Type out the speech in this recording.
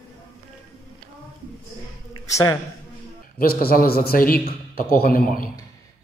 Все. Ви сказали, за цей рік такого немає.